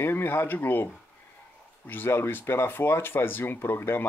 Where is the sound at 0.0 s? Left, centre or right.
Left.